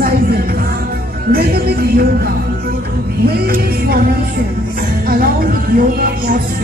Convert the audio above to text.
Exercises, rhythmic yoga, various formations along with yoga postures.